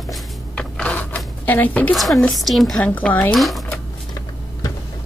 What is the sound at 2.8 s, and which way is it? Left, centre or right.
Speech, centre.